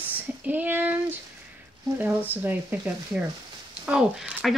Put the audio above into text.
And what else did I pick up here? Oh, I